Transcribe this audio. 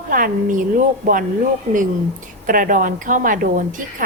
พลันมีลูกบอลลูกหนึ่งกระดอนเข้ามาโดนที่